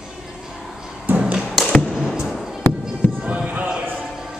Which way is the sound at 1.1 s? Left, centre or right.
Right.